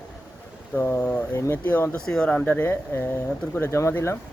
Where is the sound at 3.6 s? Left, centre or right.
Left.